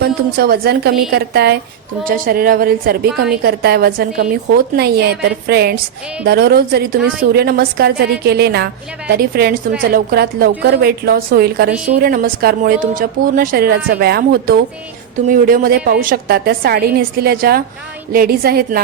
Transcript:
पण तुमचं वजन कमी करताय, तुमच्या शरीरावरील चरबी कमी करताय, वजन कमी होत नाही आहे, तर फ्रेंड्स, दररोज जरी तुम्ही सूर्यनमस्कार जरी केले ना, तरी फ्रेंड्स, तुमचं लवकरात लवकर वेट लॉस होईल, कारण सूर्यनमस्कारमुळे तुमच्या पूर्ण शरीराचा व्यायाम होतो. तुम्ही व्हिडिओमध्ये पाहू शकता, त्या साडी नेसलेल्या ज्या लेडीज आहेत ना.